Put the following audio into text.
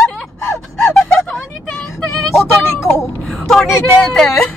トニテンテン。おとりこトニテンテン。